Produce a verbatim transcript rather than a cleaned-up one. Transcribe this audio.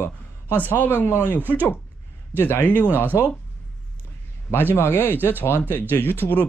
한 사오백만 원이 훌쩍 이제 날리고 나서 마지막에 이제 저한테 이제 유튜브로.